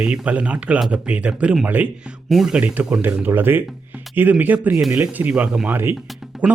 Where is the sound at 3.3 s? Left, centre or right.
Right.